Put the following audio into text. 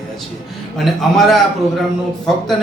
છીએ અને અમારા આ પ્રોગ્રામનું ફક્ત.